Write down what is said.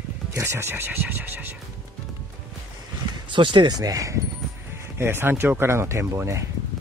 よしよしよしよしよしよしよし。そしてですね、山頂からの展望ね。